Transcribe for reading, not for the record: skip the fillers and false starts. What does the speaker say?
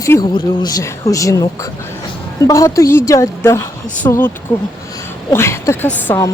Фігури вже у жінок. Багато їдять, да, солодкого. Ой, така сама.